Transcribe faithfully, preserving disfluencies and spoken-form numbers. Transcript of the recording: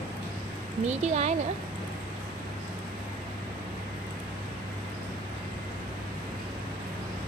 Mỹ chứ ai nữa.